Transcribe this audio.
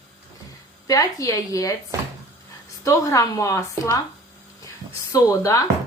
5 яєць, 100 грам масла, сода.